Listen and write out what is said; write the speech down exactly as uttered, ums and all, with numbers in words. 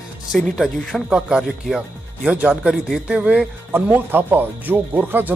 Sanitisation का कार्य किया। यह जानकारी देते हुए अनमोल थापा, जो गोरखा।